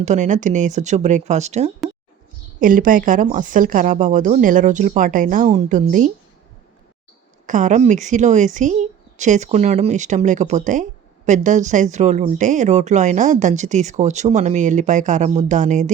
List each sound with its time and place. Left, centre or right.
0.0 s speech: right
7.4 s speech: right